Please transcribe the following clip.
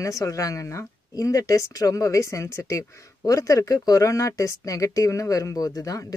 என்ன சொல்கிறாங்கன்னா, இந்த டெஸ்ட் ரொம்பவே சென்சிட்டிவ். ஒருத்தருக்கு கொரோனா டெஸ்ட் நெகட்டிவ்னு வரும்போது தான்.